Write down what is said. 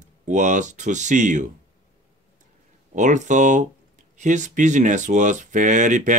was to see you. Although his business was very bad.